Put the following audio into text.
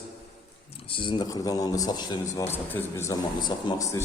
Sizin də Xırdalanda satış eviniz varsa, tez bir zamanda satmaq istəyirsiniz.